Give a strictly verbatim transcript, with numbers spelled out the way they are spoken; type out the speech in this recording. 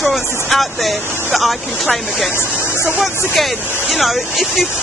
Insurances out there that I can claim against. So once again, you know, if you